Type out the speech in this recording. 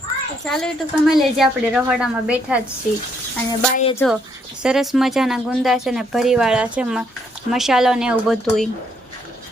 તો ચાલો YouTube family, જે આપણે રહોડામાં બેઠા જ છીએ અને બાએ જો સરસ મજાના ગુંદા છે ને ભરીવાળા છે, મસાલો ને એવું બધું.